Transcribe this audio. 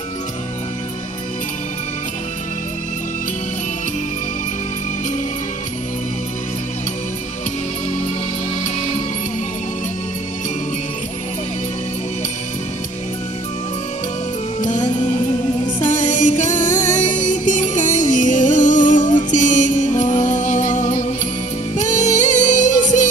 問世界點解要寂寞？